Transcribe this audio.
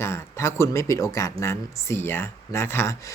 าส ถ้าคุณไม่ปิดโอกาสนั้นเสียนะคะ